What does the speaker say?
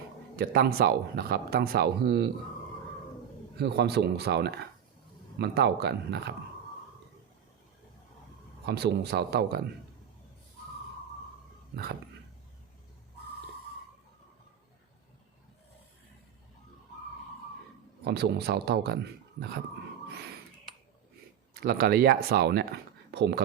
จะตั้งเสานะครับ ตั้งเสาหื้อความสูงของเสาเนี่ย มันเต้ากั๋นนะครับ ความสูงของเสาเต้ากั๋นนะครับ ความสูงของเสาเต้ากั๋นนะครับ แล้วก็ระยะเสาเนี่ย ผมก